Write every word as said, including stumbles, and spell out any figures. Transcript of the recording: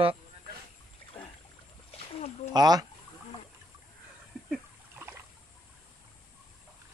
Ha?